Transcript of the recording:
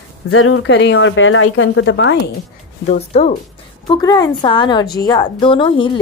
जरूर करें और बेल आइकन को दबाएं। दोस्तों, फुकरा इंसान और जिया दोनों ही।